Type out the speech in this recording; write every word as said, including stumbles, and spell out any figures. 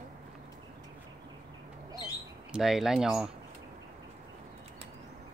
Đây lá nho.